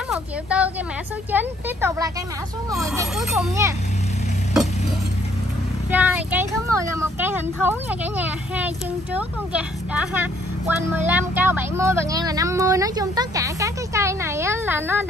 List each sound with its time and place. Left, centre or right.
0.1 s a sound: centre
1.3 s speech: centre
5.9 s speech: centre